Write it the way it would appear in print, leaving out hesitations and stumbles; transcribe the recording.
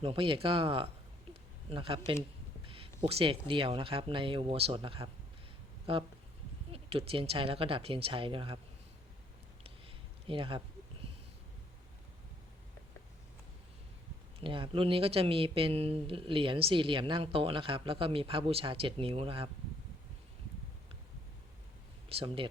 หลวงพ่อเอียดก็ นะครับเป็น ปลุกเสกเดี่ยวนะครับ ในอุโบสถนะครับ ก็ จุดเทียนชัยแล้วก็ดับเทียนชัยด้วยนะครับ นี่นะครับ นี่ครับรุ่นนี้ก็จะมีเป็นเหรียญสี่เหลี่ยมนั่งโต๊ะนะครับ แล้วก็มีพระบูชา7 นิ้วนะครับ สมเด็จ